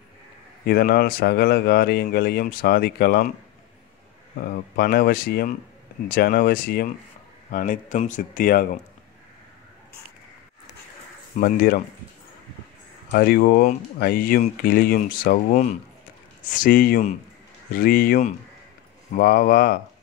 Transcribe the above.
இதனால் சகல காரியங்களையும் சாதிக்கலாம். பணவசியம், ஜனவசியம் அனைத்தும் சித்தியாகும். மந்திரம்: ஹரிஓம் ஐயும் கிளியும் சவ்வும் ஸ்ரீயும் ரீயும் வாவா.